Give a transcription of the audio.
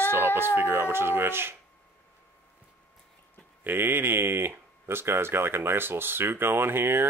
To help us figure out which is which. 80. This guy's got like a nice little suit going here.